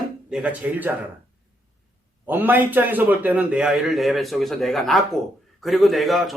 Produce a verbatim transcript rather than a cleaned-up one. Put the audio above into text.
내가 제일 잘 알아. 엄마 입장에서 볼 때는 내 아이를 내 뱃속에서 내가 낳고 그리고 내가.